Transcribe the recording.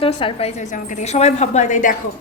Surprise হয়েছে আমাকে দেখে, সবাই ভাববা তাই দেখো।